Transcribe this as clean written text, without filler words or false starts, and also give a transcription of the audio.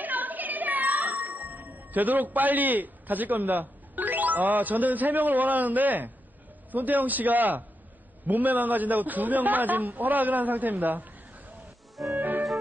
되도록 빨리 가질 겁니다. 아, 저는 3명을 원하는데 손태영 씨가 몸매 망가진다고 2명만 지금 허락을 한 상태입니다.